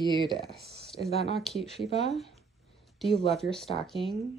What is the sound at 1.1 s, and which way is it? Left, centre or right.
Speech, left.